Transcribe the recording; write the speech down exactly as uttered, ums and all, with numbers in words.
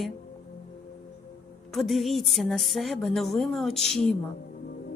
Подивіться на себе новими очима.